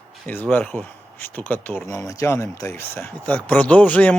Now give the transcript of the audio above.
І зверху штукатурно натягнемо та і все. І так, продовжуємо.